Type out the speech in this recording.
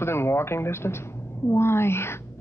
Within walking distance? Why?